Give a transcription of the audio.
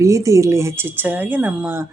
ಪ್ರೀತಿ ಇರಲಿ ಹೆಚ್ಚೆಚ್ಚಾಗಿ ನಮ್ಮ.